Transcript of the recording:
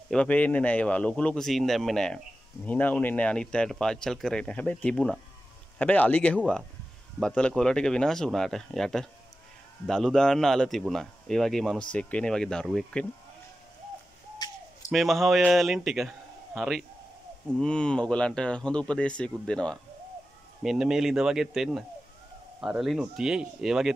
ඒවා පේන්නේ නෑ. ඒවා ලොකු ලොකු සීන් දැම්මේ නෑ. හිනා වුණේ නෑ. අනිත් අයට පාච්චල් කරේ නෑ. හැබැයි තිබුණා. හැබැයි අලි ගැහුවා. බතල කොළ ටික විනාශ වුණාට යට දලු දාන්න අල තිබුණා. ඒ වගේ මිනිස්සෙක් වෙන්න, ඒ වගේ දරුවෙක් වෙන්න. මේ මහ ඔය ලින් ටික හරි ඔයගොල්ලන්ට හොඳ උපදේශයකුත් දෙනවා. මෙන්න මේ ලිඳ වගේත් වෙන්න. අර ලිනුත් තියෙයි. ඒ වගේ.